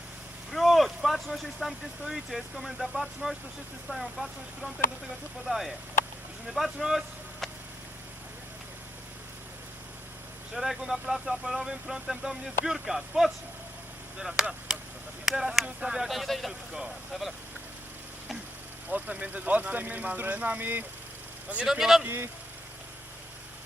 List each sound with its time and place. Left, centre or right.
0.5 s speech: centre
10.5 s speech: centre
14.7 s a sound: centre
15.2 s speech: centre
18.9 s speech: right
21.7 s speech: centre
22.0 s speech: right